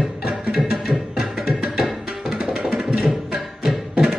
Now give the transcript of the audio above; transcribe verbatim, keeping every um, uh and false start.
(no speech)